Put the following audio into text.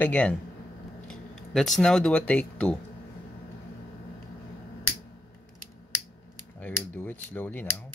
Again. Let's now do a take two. I will do it slowly now.